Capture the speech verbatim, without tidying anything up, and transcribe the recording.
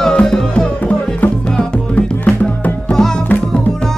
(no speech)